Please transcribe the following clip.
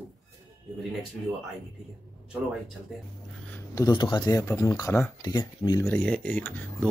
ये मेरी next video आएगी, ठीक है। चलो भाई चलते हैं। तो दोस्तों खाते हैं अपना खाना, ठीक है। मील मेरा ये है 1 2।